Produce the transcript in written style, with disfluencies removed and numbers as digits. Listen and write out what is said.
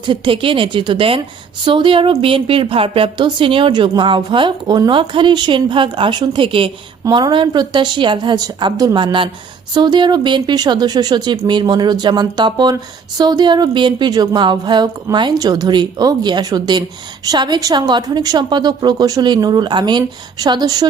থেকে নেতৃত্ব দেন সৌদি আরব বিএনপির ভারপ্রাপ্ত সিনিয়র যুগ্ম আহ্বায়ক ও নোয়াখালীর সেনবাগ আসন থেকে মনোনয়ন প্রত্যাশী আলহাজ আব্দুল মান্নান, সৌদি আরব বিএনপির সদস্য সচিব মীর মনিরুজ্জামান তপন, সৌদি আরব বিএনপির যুগ্ম আহ্বায়ক মাইন চৌধুরী ও গিয়াসউদ্দিন, সাবেক সাংগঠনিক সম্পাদক প্রকৌশলী নুরুল আমিন, সদস্য।